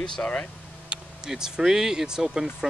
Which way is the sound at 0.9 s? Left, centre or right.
Centre.